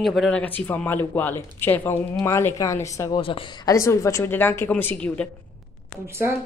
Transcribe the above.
Però ragazzi fa male uguale, cioè fa un male cane sta cosa. Adesso vi faccio vedere anche come si chiude. Pulsante.